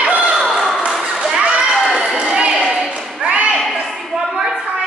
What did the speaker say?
That was great. All right, let's do one more time.